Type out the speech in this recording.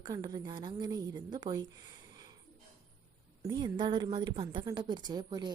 കണ്ടിട്ട് ഞാനങ്ങനെ ഇരുന്ന് പോയി. നീ എന്താണ് ഒരുമാതിരി പന്തം കണ്ട പരിചയ പോലെ?